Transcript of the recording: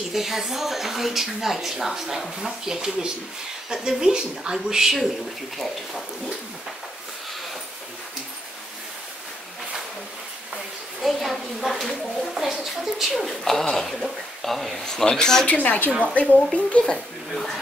They had rather a late night last night and not yet arisen. But the reason I will show you if you care to follow me. They have been wrapping all the presents for the children. Take a look. Ah, that's nice. And try to imagine what they've all been given.